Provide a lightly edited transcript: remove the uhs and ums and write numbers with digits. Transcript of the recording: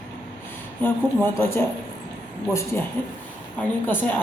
या खूप महत्त्वाच्या गोष्टी आहेत. आणि कसं आहे.